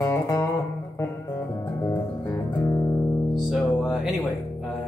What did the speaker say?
So anyway,